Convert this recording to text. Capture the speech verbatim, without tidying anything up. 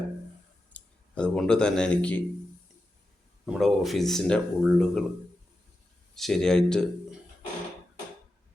അതുകൊണ്ട് തന്നെ എനിക്ക് നമ്മുടെ ഓഫീസിന്റെ ഉള്ളുകൾ ശരിയായിട്ട്.